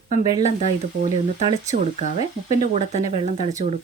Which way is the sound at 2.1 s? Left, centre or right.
Left.